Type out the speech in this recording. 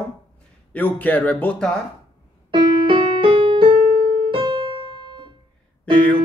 Eu quero é botar. Eu